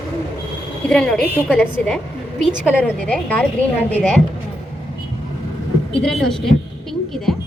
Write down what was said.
ಇದ್ರಲ್ಲಿ ನೋಡಿ, two colours ಇದೆ. ಪೀಚ್ ಕಲರ್ ಒಂದಿದೆ, ಡಾರ್ಕ್ ಗ್ರೀನ್ ಒಂದಿದೆ. ಇದರಲ್ಲೂ ಅಷ್ಟೇ ಪಿಂಕ್ ಇದೆ.